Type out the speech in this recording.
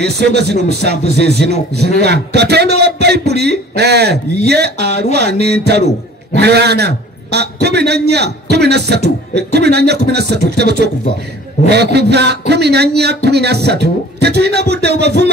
Ensonga zino musanvu ze zino. Ziruwa? Katonda wa Bayibuli ye alwana entalo. Alwana. 14 13, 14 13, ekitabo ky'Okuva. Okuva 14 13. Tetulina budde bubavuma.